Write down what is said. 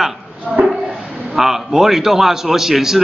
啊，模拟动画所显示。